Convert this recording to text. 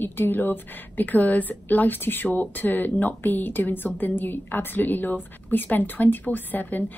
You do love, because life's too short to not be doing something you absolutely love. We spend 24/7.